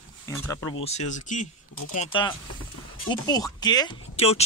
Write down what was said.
Entrar pra vocês aqui, eu vou contar o porquê que eu